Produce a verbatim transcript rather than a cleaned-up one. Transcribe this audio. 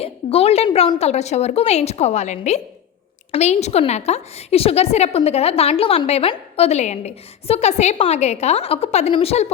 Golden brown colour వచ్చే వరకు వేయించుకోవాలండి. వేయించుకున్నాక ఈ షుగర్ సిరప్ ఉంది కదా, దాంట్లో one by one వదిలేయండి. సో కాసేపు ఆగాక ఒక పది నిమిషాలు.